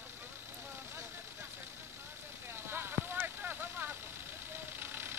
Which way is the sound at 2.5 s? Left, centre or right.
Right.